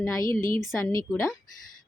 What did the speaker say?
ఉన్నాయి లీవ్స్ అన్నీ కూడా.